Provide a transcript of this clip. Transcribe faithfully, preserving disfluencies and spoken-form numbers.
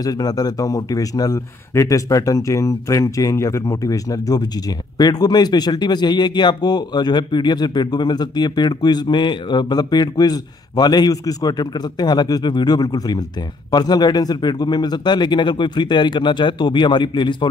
Message बनाता रहता हूँ, motivational, latest pattern change, trend change या फिर मोटिवेशनल जो भी चीज़ें हैं। पेड ग्रुप में स्पेशलिटी बस यही है कि आपको जो है पीडीएफ सिर्फ पेड ग्रुप में मिल सकती है। पेड क्विज में मतलब पेड क्विज वाले ही उस क्विज को अटेम्प्ट कर सकते हैं, हालांकि उसमें वीडियो बिल्कुल फ्री मिलते हैं। पर्सनल गाइडेंस सिर्फ पेड ग्रुप में मिल सकता है, लेकिन अगर कोई फ्री तैयारी करना चाहे तो भी हमारी प्लेलिस्ट।